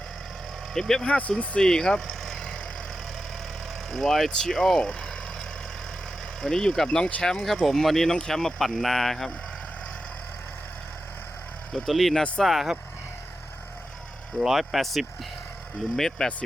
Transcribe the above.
FF 504ครับ YTO วันนี้อยู่กับน้องแชมป์ครับผม วันนี้น้องแชมป์มาปั่นนาครับ โรตารี่นาซาครับ 180 หรือเมตร80